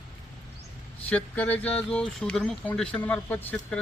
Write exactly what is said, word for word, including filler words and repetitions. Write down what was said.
शेतकऱ्याच्या जो शिवधर्म फाउंडेशनमार्फत शेतकऱ्यांना.